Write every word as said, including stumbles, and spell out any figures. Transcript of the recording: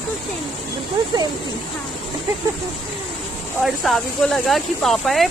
बिल्कुल सेम थी। और सावी को लगा कि पापा है।